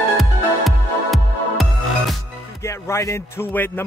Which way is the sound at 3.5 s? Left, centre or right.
Left.